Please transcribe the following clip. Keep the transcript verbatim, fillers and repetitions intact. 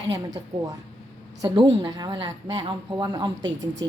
เนี่ยมันจะกลัว สะดุ้งนะคะ เวลาแม่อ้อมเพราะว่าแม่อ้อมตีจริงๆ